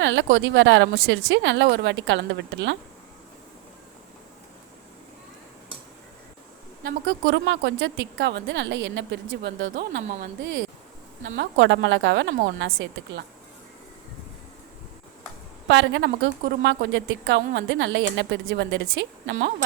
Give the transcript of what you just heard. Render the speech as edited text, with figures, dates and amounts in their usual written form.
நல்லா கொதி வர ஆரம்பிச்சிருச்சு. நல்லா ஒரு வாட்டி கலந்து விட்டுடலாம். நமக்கு குருமா கொஞ்சம் திக்காக வந்து நல்லா எண்ணெய் பிரிஞ்சு வந்ததும் நம்ம குடமிளகாவை நம்ம ஒன்றா சேர்த்துக்கலாம். பாருங்கள், நமக்கு குருமா கொஞ்சம் திக்காகவும் வந்து நல்லா எண்ணெய் பிரிஞ்சு வந்துடுச்சு. நம்ம